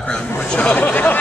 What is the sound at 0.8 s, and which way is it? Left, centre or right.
Speech, left.